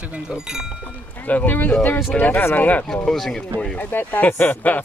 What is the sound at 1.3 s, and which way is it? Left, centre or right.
Speech, left.